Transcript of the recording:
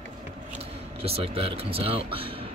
Just like that, it comes out.